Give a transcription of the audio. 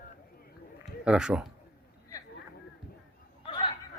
Хорошо.